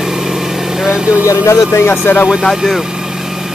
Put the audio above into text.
Here I am doing yet another thing I said I would not do.